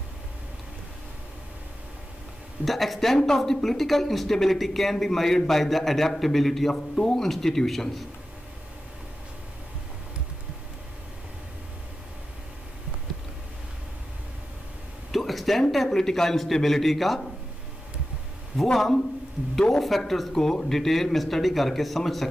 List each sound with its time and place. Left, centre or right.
2.6 s speech: centre
15.0 s a sound: centre
15.7 s speech: centre
18.6 s speech: centre